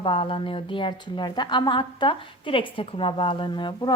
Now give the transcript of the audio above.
Bağlanıyor diğer türlerde ama atta direkt sekuma bağlanıyor.